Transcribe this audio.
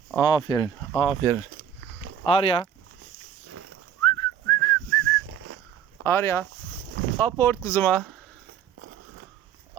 Aferin, aferin. Arya. Arya. Aport kızıma.